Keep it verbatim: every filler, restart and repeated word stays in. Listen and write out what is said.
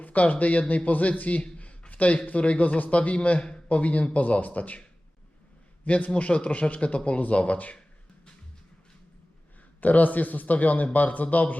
W każdej jednej pozycji, w tej, w której go zostawimy, powinien pozostać. Więc muszę troszeczkę to poluzować. Teraz jest ustawiony bardzo dobrze.